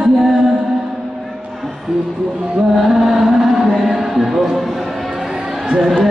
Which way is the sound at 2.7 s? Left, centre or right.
Centre.